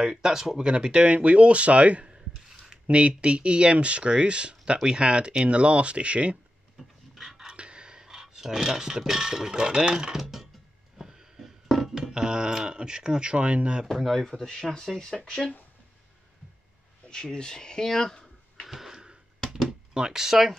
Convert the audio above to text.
That's what we're going to be doing. We also need the EM screws that we had in the last issue. So that's the bits that we've got there. I'm just going to try and bring over the chassis section, which is here, like so.